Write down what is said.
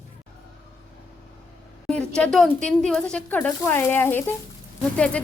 मिरच्या 2-3 दिवस अशा कडक वाळल्या आहेत. मग त्याचे.